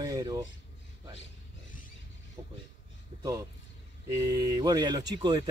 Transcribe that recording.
Bueno, un poco de todo. Bueno, y a los chicos de